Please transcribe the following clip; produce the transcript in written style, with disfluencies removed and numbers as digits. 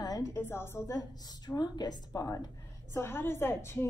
is also the strongest bond. So how does that change?